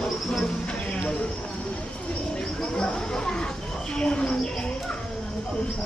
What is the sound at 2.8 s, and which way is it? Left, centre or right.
Speech, centre.